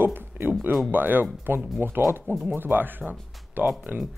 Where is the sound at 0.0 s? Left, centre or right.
Right.